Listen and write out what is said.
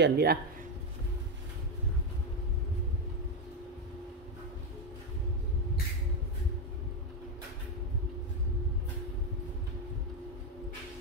Đi đã.